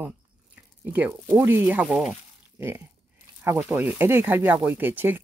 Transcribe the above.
이게 오리하고, 예, 하고 또 LA 갈비하고 이렇게 제일.